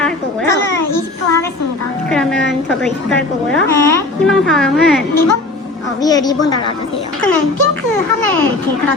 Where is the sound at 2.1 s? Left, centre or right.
Centre.